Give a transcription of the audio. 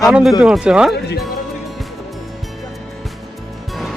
আনন্দিত হচ্ছে। হ্যাঁ।